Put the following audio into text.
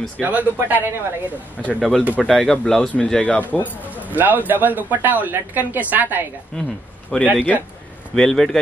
इसके। डबल दुपट्टा रहने वाला है ये देखो। अच्छा, डबल दुपट्टा आएगा, ब्लाउज मिल जाएगा आपको, ब्लाउज डबल दुपट्टा और लटकन के साथ आएगा। और ये देखिए वेलवेट का।